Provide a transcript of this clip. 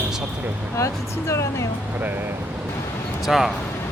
셔틀을 탈 거야. 아주 친절하네요. 그래. 자.